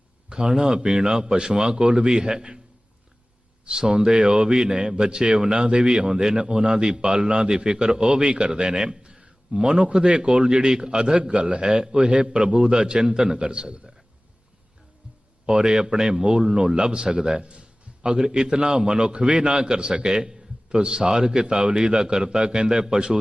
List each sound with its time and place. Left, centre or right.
0.3 s a man's voice: right
1.8 s a man's voice: right
2.0 s a man's voice: centre
3.7 s a man's voice: right
8.1 s a man's voice: right
15.4 s a man's voice: right